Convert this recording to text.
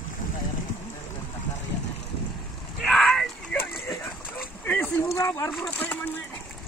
Sing Bonga, bar bura pai man me.